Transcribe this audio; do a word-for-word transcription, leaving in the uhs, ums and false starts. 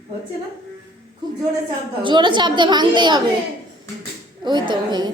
হচ্ছে না, খুব জোরে চাপ দাও। জোরে চাপ দিয়ে ভাঙতেই হবে। ওই তো ভেঙে।